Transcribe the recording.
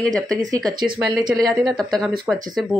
जब तक इसकी कच्ची स्मेल नहीं चले जाती ना तब तक हम इसको अच्छे से भून।